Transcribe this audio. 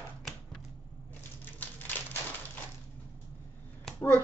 Rookie.